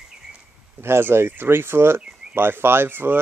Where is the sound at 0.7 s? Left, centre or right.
Right.